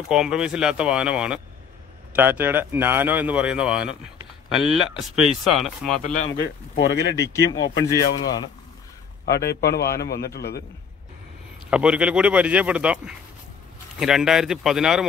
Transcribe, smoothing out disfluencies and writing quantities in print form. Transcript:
Compromise ഇല്ലാത്ത വാഹനമാണ് ടാറ്റയുടെ നാനോ എന്ന് പറയുന്ന വാഹനം. നല്ല സ്പേസാണ്, മാത്രമല്ല നമുക്ക് പുറകിലെ ഡിക്കിയും ഓപ്പൺ ചെയ്യാവുന്നതാണ്. ആ ടൈപ്പാണ് വാഹനം വന്നിട്ടുള്ളത്. അപ്പോൾ ഒരിക്കൽ കൂടി പരിചയപ്പെടുത്താം. 2016.